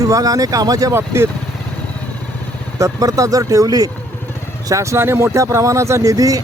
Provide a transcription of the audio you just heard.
विभागाने कामाच्या बाबतीत तत्परता जर ठेवली, शासनाने मोठ्या प्रमाणाचा निधी.